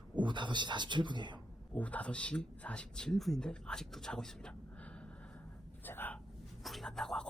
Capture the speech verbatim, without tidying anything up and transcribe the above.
오후 다섯 시 사십칠 분이에요. 오후 다섯 시 사십칠 분인데 아직도 자고 있습니다. 제가 불이 났다고 하고.